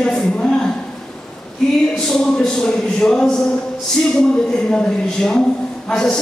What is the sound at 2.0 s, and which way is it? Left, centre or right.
Speech, centre.